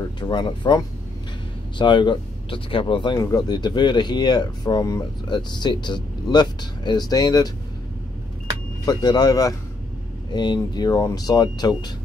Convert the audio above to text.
To run it from. So we've got just a couple of things. We've got the diverter here from, it's set to lift as standard. Flick that over and you're on side tilt.